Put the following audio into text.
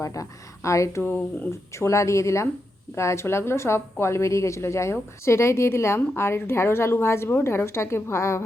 বাটা। আর একটু ছোলা দিয়ে দিলাম, ছোলাগুলো সব কল বেরিয়ে গেছিলো, যাই হোক সেটাই দিয়ে দিলাম। আর একটু ঢ্যাঁড়স আলু ভাজবো, ঢ্যাঁড়সটাকে।